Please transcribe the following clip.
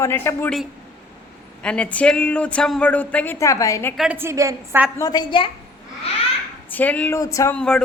અને ટબુડી. અને છેલ્લું છમવડું તવિથાભાઈ ને કડછીબેન. સાત નો થઈ ગયા. છેલ્લું છમવડું.